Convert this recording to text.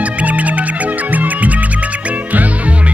Pandemonium.